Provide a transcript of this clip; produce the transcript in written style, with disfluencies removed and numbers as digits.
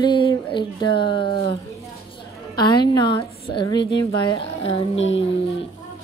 The I not reading by ni.